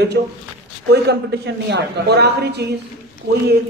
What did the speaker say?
बेचो, कोई कंपटीशन नहीं आपका। और आखिरी चीज, कोई एक।